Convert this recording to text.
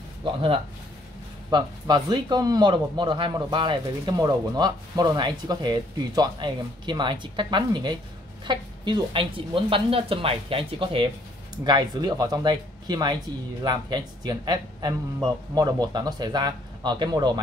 Gọn hơn ạ. Vâng, và dưới có model 1, model 2, model 3 này về bên cái model của nó. Model này anh chị có thể tùy chọn khi mà anh chị cách bắn những cái khách, ví dụ anh chị muốn bắn chân mày thì anh chị có thể gài dữ liệu vào trong đây. Khi mà anh chị làm thì anh chị chỉ cần F M model 1 là nó sẽ ra cái model mà.